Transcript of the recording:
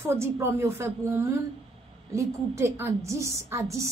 Fo diplòm yo fè pou yon moun, li koute ant 10 a 10.